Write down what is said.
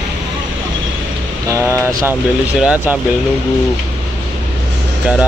Nah, sambil istirahat, sambil nunggu.